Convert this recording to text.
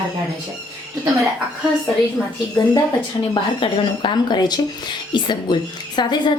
કાઢે છે. તો તમારા આખા શરીરમાંથી ગંદા કચરાને બહાર કાઢવાનું કામ કરે છે ઈસબગુલ. સાથે સાથે.